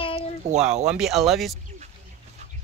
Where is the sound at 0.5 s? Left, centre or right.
Right.